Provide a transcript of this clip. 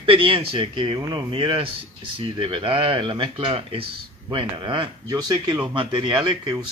Experiencia que uno mira si de verdad la mezcla es buena, ¿verdad? Yo sé que los materiales que